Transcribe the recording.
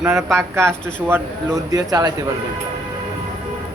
আপনারা পাক্কা 800 watt load দিয়ে চালাইতে পারবেন।